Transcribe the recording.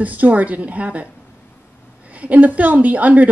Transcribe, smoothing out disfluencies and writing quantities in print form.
The store didn't have it. In the film, the